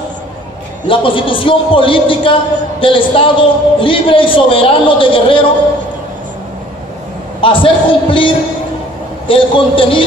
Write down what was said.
La Constitución Política del Estado Libre y Soberano de Guerrero, hacer cumplir el contenido.